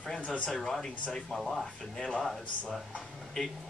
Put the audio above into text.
Friends, I'd say riding saved my life and their lives. Like, it.